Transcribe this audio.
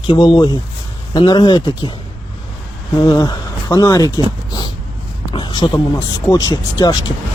Вологі, енергетики, фонарики. Що там у нас? Скотчі, стяжки.